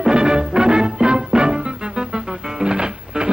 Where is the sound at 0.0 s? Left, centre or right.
Right.